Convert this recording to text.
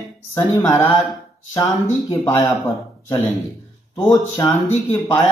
शनि महाराज चांदी के पाया पर चलेंगे। तो चांदी के पाया।